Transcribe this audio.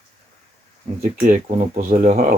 Таке, як воно позалягало.